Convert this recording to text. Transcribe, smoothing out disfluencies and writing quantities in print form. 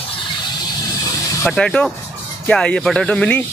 Potato क्या है ये? Potato mini.